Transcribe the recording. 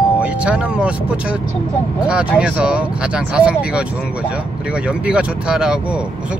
이 차는 뭐 스포츠카 중에서 가장 가성비가 좋은 거죠. 그리고 연비가 좋다라고 고속